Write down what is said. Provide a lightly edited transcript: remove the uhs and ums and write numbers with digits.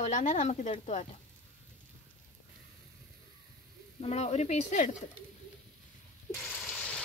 അന്നേരം നമുക്കിത് എടുത്തു മാറ്റാം. നമ്മൾ ഒരു പീസ് എടുത്ത്.